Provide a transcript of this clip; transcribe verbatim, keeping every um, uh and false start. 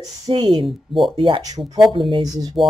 Seeing what the actual problem is is why.